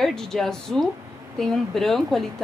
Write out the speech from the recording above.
De azul, tem um branco ali.